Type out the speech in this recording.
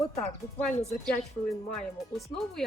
Отак, буквально за 5 хвилин маємо основу.